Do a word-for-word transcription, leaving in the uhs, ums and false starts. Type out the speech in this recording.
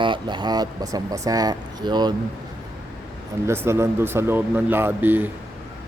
Lahat, basang-basa. Yon. Unless na lang doon sa loob ng lobby.